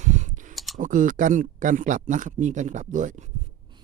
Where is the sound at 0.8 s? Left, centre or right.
Right.